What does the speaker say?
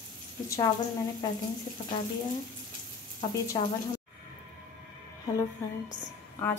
ये चावल मैंने पहले ही से पका लिया है। अब ये चावल हम हेलो फ्रेंड्स, आज।